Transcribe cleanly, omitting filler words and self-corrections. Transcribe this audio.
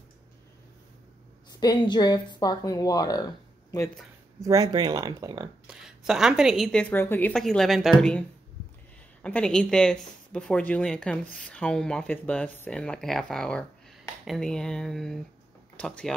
Spindrift sparkling water with raspberry and lime flavor. So I'm gonna eat this real quick. It's like 11:30. I'm gonna eat this before Julian comes home off his bus in like a half hour, and then talk to y'all.